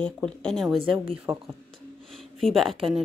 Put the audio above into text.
باكل أنا وزوجي فقط. في بقى كان.